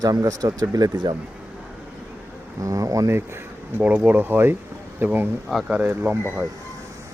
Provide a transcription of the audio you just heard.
জাম গাছটা হচ্ছে বিলেতি জাম, অনেক বড় বড় হয় এবং আকারে লম্বা হয়।